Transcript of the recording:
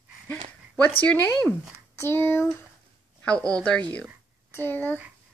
What's your name? 2. How old are you? 2.